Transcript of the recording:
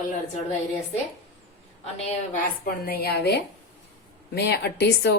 Colour જળવાઈ રહેશે અને વાસ પણ નહીં આવે. મેં 250.